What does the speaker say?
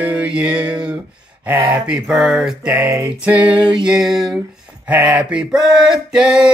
You. Happy birthday to you. Happy birthday.